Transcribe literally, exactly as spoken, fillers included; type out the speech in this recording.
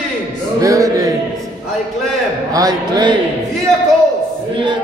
Buildings. I claim. I claim. Vehicles.